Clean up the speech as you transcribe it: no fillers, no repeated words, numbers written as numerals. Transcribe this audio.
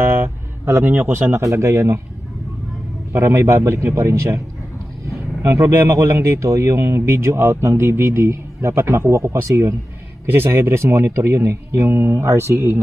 Alam niyo kung saan nakalagay, ano, para may babalik nyo pa rin siya. Ang problema ko lang dito, yung video out ng DVD, dapat makuha ko kasi yun. Kasi sa headrest monitor yun eh, yung RCA.